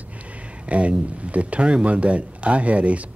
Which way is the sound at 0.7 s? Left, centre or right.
Right.